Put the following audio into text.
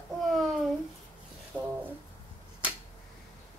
Long. So.